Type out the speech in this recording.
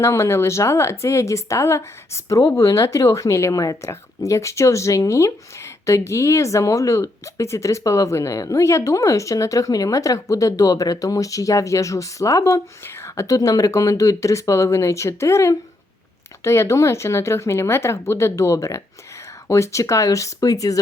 Вона в мене лежала, а це я дістала, спробую на 3 мм. Якщо вже ні, тоді замовлю спиці 3,5. Ну, я думаю, що на 3 мм буде добре, тому що я в'яжу слабо, а тут нам рекомендують 3,5-4, то я думаю, що на 3 мм буде добре. Ось чекаю ж спиці.